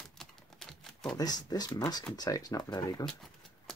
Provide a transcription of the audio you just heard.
Well, this masking tape's not very good.